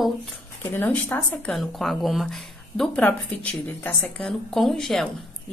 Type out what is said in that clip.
Outro, que ele não está secando com a goma do próprio fitilho, ele está secando com o gel.